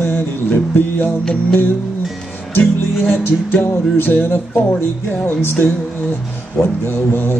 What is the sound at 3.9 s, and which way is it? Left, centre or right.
Music, left.